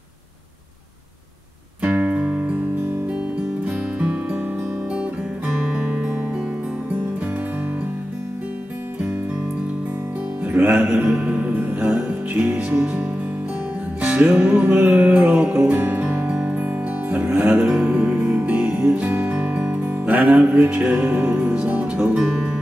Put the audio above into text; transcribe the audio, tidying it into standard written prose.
I'd rather have Jesus than silver or gold. I'd rather be his than have riches untold.